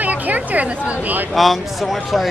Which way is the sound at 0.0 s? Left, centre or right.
Right.